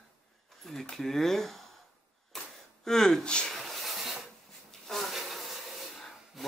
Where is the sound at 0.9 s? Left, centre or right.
Centre.